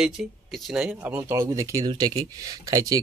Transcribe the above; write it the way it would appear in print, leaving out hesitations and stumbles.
ହେଇଛି, କିଛି ନାହିଁ। ଆପଣ ତଳକୁ ଦେଖେଇ ଦେଉଛି, ଟେକି ଖାଇଛି।